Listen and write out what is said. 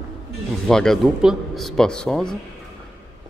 Vaga dupla, espaçosa.